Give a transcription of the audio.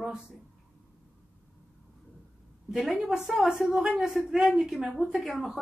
Roce. Del año pasado, hace 2 años, hace 3 años, que me gusta, que a lo mejor.